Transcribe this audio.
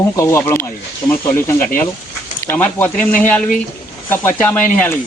હું કહું, આપણે મારી તમારે સોલ્યુશન કાઢી આલું. તમારે પોતરીમ નહીં આલવી કે 50માં નહીં આલવી?